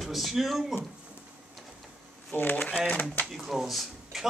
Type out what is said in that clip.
To assume for n equals